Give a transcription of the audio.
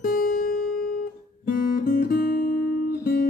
(no speech)